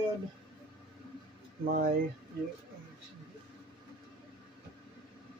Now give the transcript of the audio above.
My.